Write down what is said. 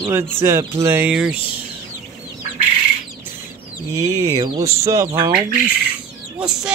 What's up, players? Yeah, what's up, homies? What's